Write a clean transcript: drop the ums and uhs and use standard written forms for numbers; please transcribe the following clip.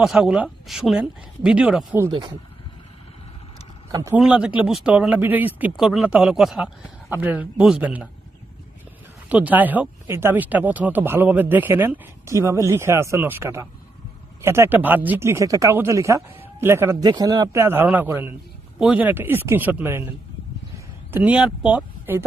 কথাগুলো শুনেন, ভিডিওটা ফুল দেখেন, কারণ ফুল না দেখলে বুঝতে পারবেন না, ভিডিও স্কিপ করবেন না, তাহলে কথা আপনি বুঝবেন না। তো যাই হোক, এই তাবিজটা প্রথমত ভালোভাবে দেখে নেন কিভাবে লেখা আছে নস্কাটা। এটা একটা বাহ্যিক লিখে, একটা কাগজে লেখা, লেখাটা দেখে নেন, আপনি ধারণা করে নেন, প্রয়োজন একটা স্ক্রিনশট মেরে নেন। তো নেওয়ার পর এই